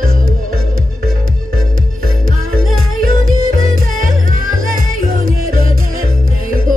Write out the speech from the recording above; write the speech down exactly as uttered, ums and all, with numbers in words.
Ale jo nie będę, ale jo nie będę, hej, bo.